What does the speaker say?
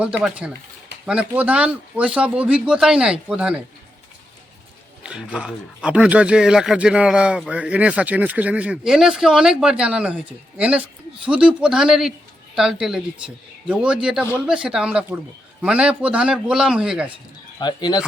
বলতে পারছে না, মানে প্রধান ওইসব অভিজ্ঞতাই নাই প্রধানের। আপনার যে এলাকার যেনারা এনএস আছে, এনএসকে জানিয়েছেন? এনএসকে অনেকবার জানানো হয়েছে, এনএস শুধু প্রধানেরই টাল টেলে দিচ্ছে যে ও যেটা বলবে সেটা আমরা করব, মানে প্রধানের গোলাম হয়ে গেছে। আর এনএস।